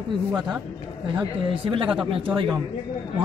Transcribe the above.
कोई हुआ था, यहाँ शिविर लगा था अपने चौरई गाँव में।